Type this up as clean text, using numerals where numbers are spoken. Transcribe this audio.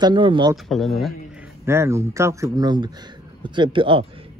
Tá normal, tô falando, né? Né? Não tá. Não, ó.